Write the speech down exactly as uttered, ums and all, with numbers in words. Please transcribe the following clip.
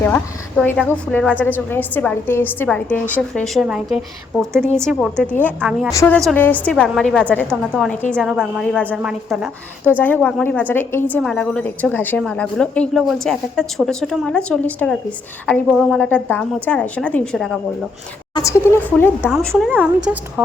দেওয়া। তো এই দেখো ফুলের বাজারে চলে এসেছি, বাড়িতে এসেছি, বাড়িতে এসে ফ্রেশ হয়ে মাইকে পড়তে দিয়েছি, পড়তে দিয়ে আমি সোজা চলে এসেছি বাগমারি বাজারে। তোমরা তো অনেকেই জানো বাগমারি বাজার মানিকতলা। তো যাই হোক, বাগমারি বাজারে এই যে মালাগুলো দেখছো, ঘাসের মালাগুলো, এইগুলো বলছে এক একটা ছোটো ছোটো মালা চল্লিশ টাকা পিস, আর এই বড় মালাটার দাম হচ্ছে আড়াইশো না তিনশো টাকা বললো। আজকের দিনে ফুলের দাম শুনে না আমি জাস্ট।